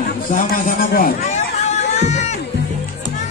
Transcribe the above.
Sama-sama kuat.